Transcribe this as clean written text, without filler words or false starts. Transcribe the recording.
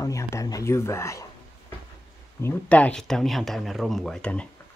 On ihan täynnä jyvää. Niin kuin tääkin, tää on ihan täynnä romua, ei tänne.